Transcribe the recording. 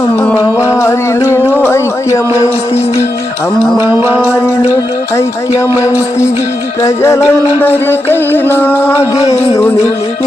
అమ్మవారిలో ఐక్యమైతివి, అమ్మవారిలో ఐక్యమైతివి, ప్రజలందరికై నాగేంద్రుని.